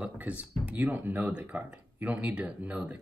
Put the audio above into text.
Because you don't know the card. You don't need to know the